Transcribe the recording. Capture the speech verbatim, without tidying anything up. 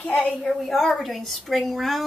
Okay, here we are. We're doing spring round.